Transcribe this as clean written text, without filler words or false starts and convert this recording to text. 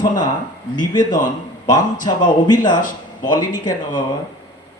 প্রার্থনা, নিবেদন, বাঞ্ছা বা অভিলাষ বলেনি কেন বাবা?